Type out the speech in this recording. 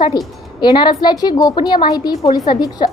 येणार असल्याची गोपनीय माहिती पोलीस अधीक्षक.